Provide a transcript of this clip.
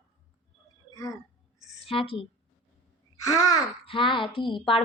হ্যাঁ। হ্যাঁ কি? হ্যাঁ। হ্যাঁ কি পারব?